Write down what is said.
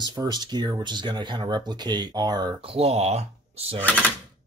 First gear, which is going to kind of replicate our claw. So.